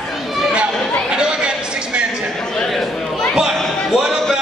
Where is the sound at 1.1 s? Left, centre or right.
Right.